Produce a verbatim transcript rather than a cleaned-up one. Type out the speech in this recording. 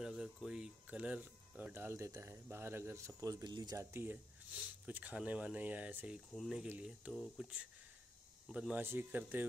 अगर कोई कलर डाल देता है बाहर, अगर सपोज़ बिल्ली जाती है कुछ खाने वाने या ऐसे ही घूमने के लिए, तो कुछ बदमाशी करते।